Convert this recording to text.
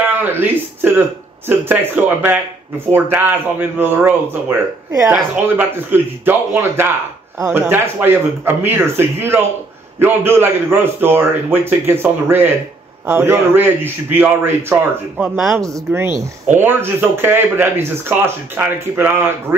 Down at least to the Texaco and back before it dies on me in the middle of the road somewhere. Yeah. That's only about this because you don't want to die. But Oh, no. that's why you have a meter, so you don't do it like in the grocery store and wait till it gets on the red. When you're on the red, you should be already charging. Well, mine was green. Orange is okay, but that means it's caution. Kind of keep it on. Green.